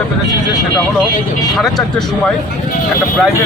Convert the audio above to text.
পেরেছি যে সেটা হলো 4:30-এর সময় একটা প্রাইভেট।